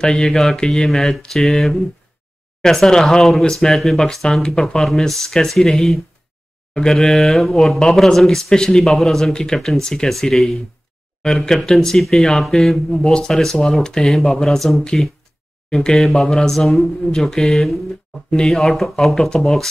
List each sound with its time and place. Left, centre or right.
0.0 s speech: centre
18.3 s speech: centre
18.6 s speech: centre